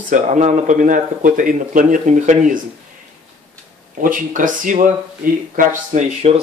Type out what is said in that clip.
Она напоминает какой-то инопланетный механизм. Очень красиво и качественно, еще раз.